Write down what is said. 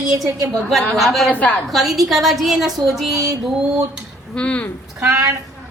છે કે ભગવાન આપણે પ્રસાદ. ખરીદી કરવા જઈએ ને સોજી, દૂધ, ખાંડ.